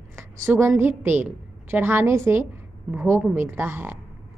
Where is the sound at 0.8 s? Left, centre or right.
Right.